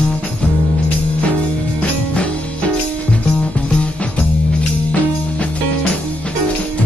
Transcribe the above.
(no speech)